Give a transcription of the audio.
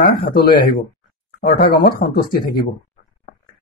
হাতলৈ আহিব। অৰ্থাগমত সন্তুষ্টি থাকিব।